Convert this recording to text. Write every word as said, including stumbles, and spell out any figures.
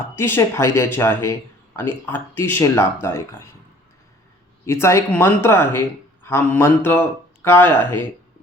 अतिशय फायद्याची आहे आणि अतिशय लाभदायक आहे. हिचा एक मंत्र आहे. हा मंत्र काय आहे?